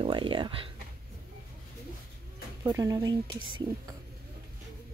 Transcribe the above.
Guayaba. Por 1.25.